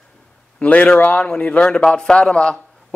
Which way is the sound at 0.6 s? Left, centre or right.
Left.